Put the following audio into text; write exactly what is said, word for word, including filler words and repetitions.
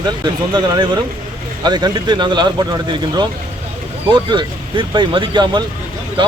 சொந்தங்கள் அனைவரும் அதை கண்டித்து நாங்கள் ஆர்ப்பாட்டம் நடத்தியிருக்கின்றோம். கோர்ட்டு தீர்ப்பை மதிக்காமல்.